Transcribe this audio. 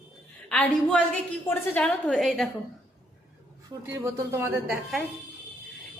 আর review আজকে কি করেছে জানো তো? এই দেখো ফ্রুটির বোতল তোমাদের দেখায়।